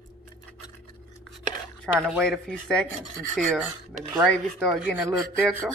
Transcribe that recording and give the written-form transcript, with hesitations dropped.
Trying to wait a few seconds until the gravy starts getting a little thicker.